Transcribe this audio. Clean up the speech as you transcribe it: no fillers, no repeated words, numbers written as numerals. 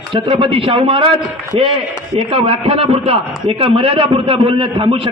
छत्रपती शाहू महाराज हे एका व्याख्यानापुरता, एका मर्यादापुरता बोलण्यात थांबू शकत.